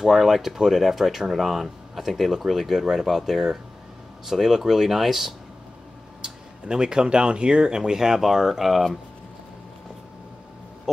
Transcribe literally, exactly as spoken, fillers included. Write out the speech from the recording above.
Where I like to put it after I turn it on. I think they look really good right about there. So they look really nice. And then we come down here and we have our um,